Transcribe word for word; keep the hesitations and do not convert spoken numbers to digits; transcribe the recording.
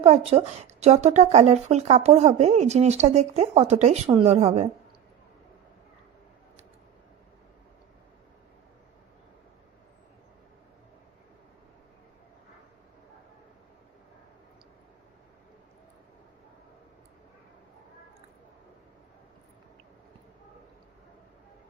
পারছো, যতটা কালারফুল কাপড় হবে এই জিনিসটা দেখতে অতটাই সুন্দর হবে।